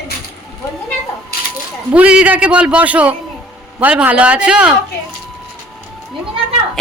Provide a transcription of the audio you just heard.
বুড়ি দিদাকে বল বসো, বল ভালো আছো?